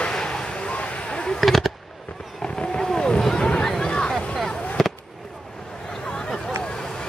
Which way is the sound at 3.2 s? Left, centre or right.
Left.